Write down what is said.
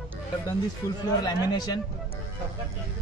I've done this full floor lamination.